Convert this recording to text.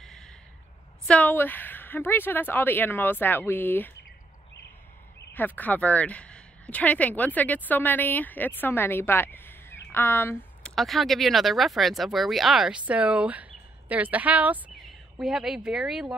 So I'm pretty sure that's all the animals that we have covered. I'm trying to think, once there gets so many, it's so many, but I'll kind of give you another reference of where we are. So there's the house. We have a very